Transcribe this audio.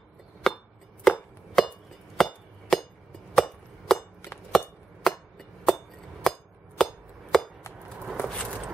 (no speech)